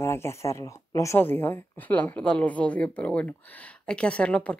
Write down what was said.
Habrá que hacerlo. Los odio, ¿eh? La verdad los odio, pero bueno, hay que hacerlo porque